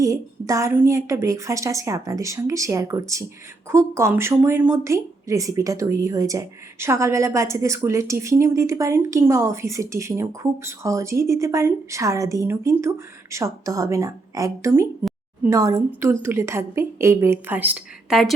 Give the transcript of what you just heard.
দারুণই একটা ব্রেকফাস্ট আজকে আপনাদের সঙ্গে শেয়ার করছি। খুব কম সময়ের মধ্যেই রেসিপিটা তৈরি হয়ে যায়। সকালবেলা বাচ্চাদের স্কুলের টিফিনেও দিতে পারেন কিংবা অফিসের টিফিনেও খুব সহজেই দিতে পারেন। সারাদিনও কিন্তু শক্ত হবে না, একদমই নরম তুলতুলে থাকবে এই ব্রেকফাস্ট। তার